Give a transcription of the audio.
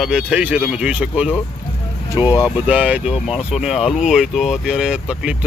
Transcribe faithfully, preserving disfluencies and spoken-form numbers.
બે થઈ છે, તમે જોઈ શકો છો. જો આ બધા જો માણસોને હાલવું હોય તો અત્યારે તકલીફ.